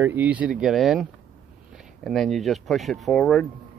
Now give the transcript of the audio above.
Very easy to get in, and then you just push it forward.